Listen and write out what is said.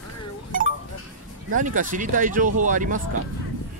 何か知りたい情報はありますか？